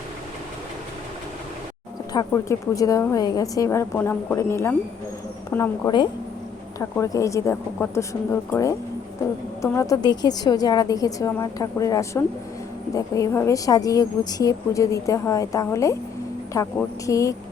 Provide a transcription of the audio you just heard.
ঠাকুরকে পুজো দেওয়া হয়ে গেছে, এবার প্রণাম করে নিলাম। প্রণাম করে ঠাকুরকে এই যে দেখো কত সুন্দর করে, তো তোমরা তো দেখেছো, যারা দেখেছো আমার ঠাকুরের আসন, দেখো এইভাবে সাজিয়ে গুছিয়ে পুজো দিতে হয়, তাহলে ঠাকুর ঠিক।